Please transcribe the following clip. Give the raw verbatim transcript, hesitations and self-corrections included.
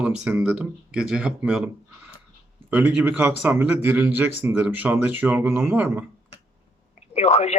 Seni dedim. Gece yapmayalım. Ölü gibi kalksan bile dirileceksin dedim. Şu anda hiç yorgunluğun var mı? Yok hocam.